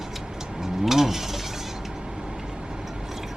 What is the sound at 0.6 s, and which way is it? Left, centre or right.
Mechanisms, centre.